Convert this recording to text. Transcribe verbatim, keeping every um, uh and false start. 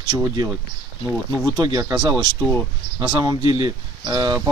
Чего делать. Ну вот, но в итоге оказалось, что на самом деле э,